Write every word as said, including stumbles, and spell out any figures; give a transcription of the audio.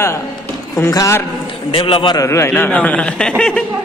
खुङ्खार डेभलपरहरू होइन।